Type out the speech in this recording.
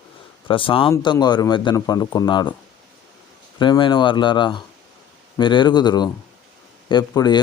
ప్రశాంతంగా వారి మధ్యన పండుకున్నాడు. ప్రియమైన వారులారా, మీరు ఎరుగుదురు, ఎప్పుడు.